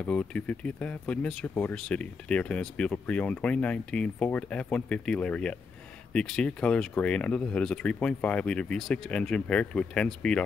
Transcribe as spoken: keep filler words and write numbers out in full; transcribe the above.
Oh two fiftieth F Lloydminster Border City. Today we're taking this beautiful pre-owned twenty nineteen Ford F one fifty Lariat. The exterior color is gray and under the hood is a three point five liter V six engine paired to a ten speed.